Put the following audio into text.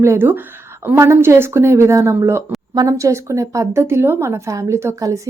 లేదు, మనం చేసుకునే విధానంలో, మనం చేసుకునే పద్ధతిలో మన ఫ్యామిలీతో కలిసి.